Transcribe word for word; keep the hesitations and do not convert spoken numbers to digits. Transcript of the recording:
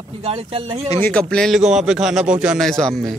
गाड़ी चल रही है। इनकी कंप्लेन लिखो, वहाँ पे खाना पहुँचाना है शाम में।